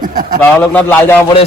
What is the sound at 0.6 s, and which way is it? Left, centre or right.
Speech, centre.